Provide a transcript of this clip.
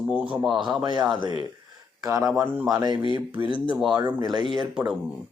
சுமூகமாக அமையாது. கணவன் மனைவி பிரிந்து வாழும் நிலை ஏற்படும்.